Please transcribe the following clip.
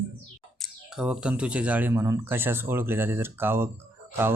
कवकतंतूचे जाळे म्हणून कशास ओळखले जाते? तर कावक.